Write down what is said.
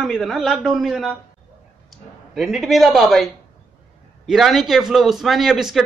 మీదనా, lockdown మీదనా? రెండిటి మీద బాబాయ్. ఇరానీ కేఫ్లో ఉస్మానియా బిస్కెట్.